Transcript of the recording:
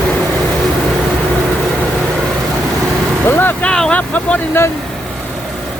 โรลเลอร์9ครับข้างบนอีกหนึ่ง